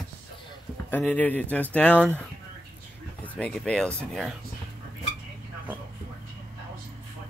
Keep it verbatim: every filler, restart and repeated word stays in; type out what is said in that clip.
I need to do this down. Let's make it bales in here.